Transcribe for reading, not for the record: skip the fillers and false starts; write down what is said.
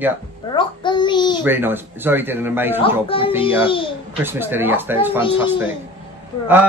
Yeah. Broccoli. It's really nice. Zoe did an amazing job with the Christmas dinner yesterday. It was fantastic.